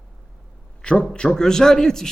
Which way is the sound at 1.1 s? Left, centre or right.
Centre.